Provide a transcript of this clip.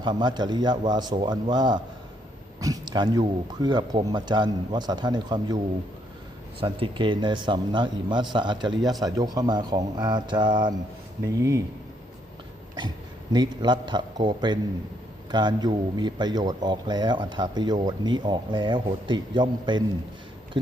พรหมจริยวาโสอันว่า การอยู่เพื่อพรหมจรรย์วัสทะในความอยู่ สันติเกในสำนักอิมัสสะอาจริยสัยโยเข้ามาของอาจารย์นี้ นิรัตถโกเป็นการอยู่มีประโยชน์ออกแล้วอัฏฐประโยชน์นี้ออกแล้วโหติย่อมเป็นขึ้น